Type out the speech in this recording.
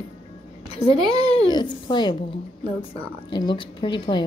Because it is. It's playable. No, it's not. It looks pretty playable.